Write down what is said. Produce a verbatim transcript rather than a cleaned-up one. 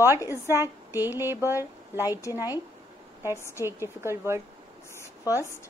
What exact day labor, light denied. Let's take difficult words first.